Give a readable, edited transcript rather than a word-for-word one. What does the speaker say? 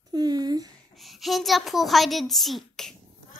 Hands up for hide and seek.